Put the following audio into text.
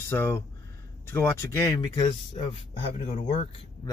So to go watch a game because of having to go to work.